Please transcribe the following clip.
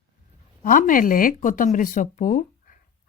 ಆಮೇಲೆ ಕೊತ್ತಂಬರಿ ಸೊಪ್ಪು.